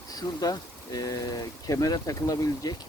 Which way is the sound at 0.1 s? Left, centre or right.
Left.